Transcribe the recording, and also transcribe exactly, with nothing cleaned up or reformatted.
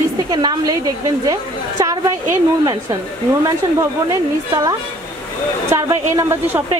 নিচ থেকে নামলেই দেখবেন যে চার by A Noor mansion, Noor mansion ভবনের নিচতলা চার by A number যে শপটা।